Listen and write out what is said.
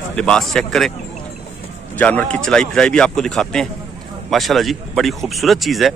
लिबास चेक करें, जानवर की चलाई फिराई भी आपको दिखाते हैं। माशाल्लाह जी, बड़ी खूबसूरत चीज़ है।